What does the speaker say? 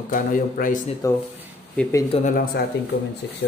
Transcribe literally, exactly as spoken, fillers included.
Magkano yung price nito, pipin ko na lang sa ating comment section.